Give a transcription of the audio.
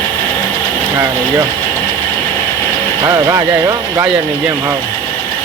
હા જો, હા, ઘા જાય હો ગાજરની જેમ. હાવ.